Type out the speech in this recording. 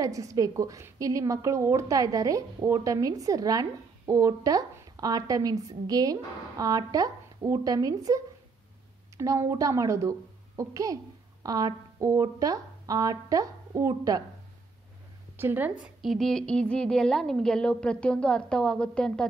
ರಚಿಸಬೇಕು. ಇಲ್ಲಿ ಮಕ್ಕಳು ಓಡ್ತಾ ಇದ್ದಾರೆ. ಓಟ ಮೀನ್ಸ್ ರನ್, ಓಟ. ಆಟ ಮೀನ್ಸ್ ಗೇಮ್, ಆಟ. ಊಟ ಮೀನ್ಸ್ ನಾವು ಊಟ ಮಾಡೋದು. ಓಕೆ, ಓಟ, ಆಟ, ಊಟ. ಚಿಲ್ಡ್ರನ್ಸ್, ಇದು ಈಸಿ ಇದೆಯಲ್ಲ, ನಿಮಗೆಲ್ಲೋ ಪ್ರತಿಯೊಂದು ಅರ್ಥವಾಗುತ್ತೆ ಅಂತ.